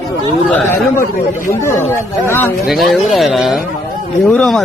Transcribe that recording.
ఎవరు ఆయన? ఎవరో.